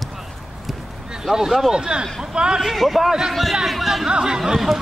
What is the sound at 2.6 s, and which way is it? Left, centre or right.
Speech, centre.